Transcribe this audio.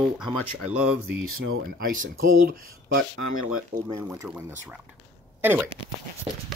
How much I love the snow and ice and cold, but I'm going to let Old Man Winter win this round. Anyway.